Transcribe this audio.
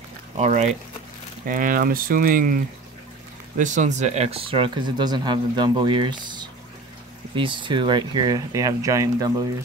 Alright, and I'm assuming this one's the extra because it doesn't have the Dumbo ears. These two right here, they have giant Dumbo ears.